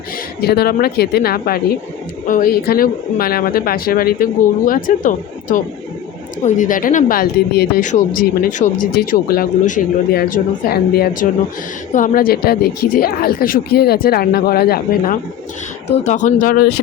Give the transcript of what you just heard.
যেটা ধরো আমরা খেতে না পারি, ওই এখানে মানে আমাদের পাশের বাড়িতে গরু আছে, তো তো ওই দিদাটা না বালতি দিয়ে যায় সবজি, মানে সবজির যে চোকলাগুলো সেগুলো দেওয়ার জন্য, ফ্যান দেওয়ার জন্য। তো আমরা যেটা দেখি যে হালকা শুকিয়ে গেছে, রান্না করা যাবে না, তো তখন ধরো।